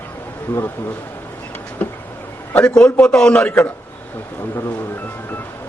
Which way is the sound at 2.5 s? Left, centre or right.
Centre.